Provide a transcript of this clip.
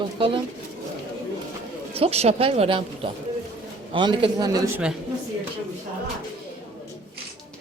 Bakalım. Çok şapel var ha burada. Aman dikkat et anne, düşme. Nasıl yaşamışlar?